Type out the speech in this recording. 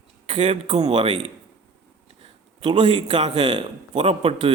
கேட்கும் வரை தொழுகைக்காக புறப்பட்டு.